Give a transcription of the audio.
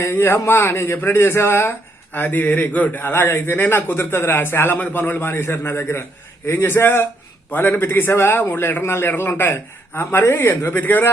ఏం చేసామ్మా, నేను చెప్పినట్టు చేసావా? అది వెరీ గుడ్. అలాగైతేనే నాకు కుదురుతుందిరా. చాలా మంది పనులు మానేశారు నా దగ్గర. ఏం చేసావు? పాలన్నీ పితికేసావా? 3 లీటర్లు 4 లీటర్లు ఉంటాయి. మరి ఎందులో పితికేవరా?